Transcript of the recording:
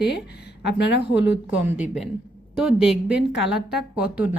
আপনারা হলুদ কম দিবেন। তো দেখবেন কালারটা কত।